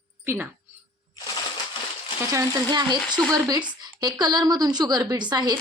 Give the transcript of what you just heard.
पिना. त्याच्यानंतर हे आहेत शुगर बीड्स. हे कलरमधून शुगर बीड्स आहेत.